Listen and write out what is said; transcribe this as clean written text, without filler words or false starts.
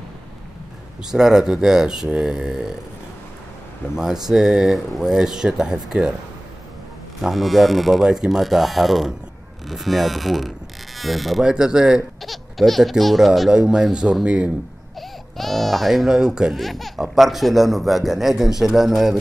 מוסררה, אתה יודע שלמעשה הוא היה שטח הפקר. אנחנו גרנו בבית כמעט האחרון, לפני הגבול. ובבית הזה לא הייתה תאורה, לא היו מים זורמים, החיים לא היו קלים. הפארק שלנו והגן עדן שלנו היה.